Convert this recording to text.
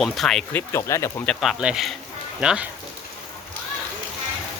ผมถ่ายคลิปจบแล้วเดี๋ยวผมจะกลับเลย นะ